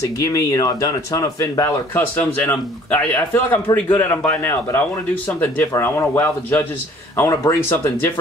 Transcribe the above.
A gimme. You know, I've done a ton of Finn Balor customs, and I feel like I'm pretty good at them by now, but I want to do something different. I want to wow the judges. I want to bring something different.